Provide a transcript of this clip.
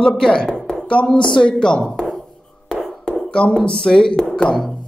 मतलब क्या है? कम से कम, कम से कम।